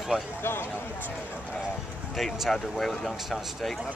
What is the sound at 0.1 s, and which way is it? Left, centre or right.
Speech, right.